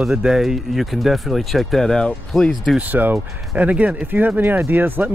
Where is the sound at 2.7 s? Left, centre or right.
Right.